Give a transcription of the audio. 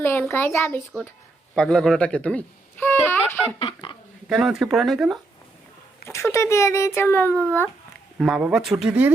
Ma'am খায় চা biscuit. পাগলা ঘোড়াটা কে তুমি? কেন আজকে পড়া নেই কেন? ছুটি দিয়ে দিয়েছে মা বাবা। মা বাবা ছুটি দিয়ে।